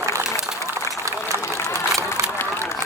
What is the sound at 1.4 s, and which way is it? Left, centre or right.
Run, left.